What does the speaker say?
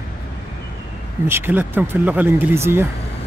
مشكلتهم في اللغة الإنجليزية.